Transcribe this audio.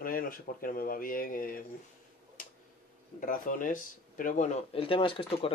No sé por qué no me va bien, razones, pero bueno, el tema es que esto corre.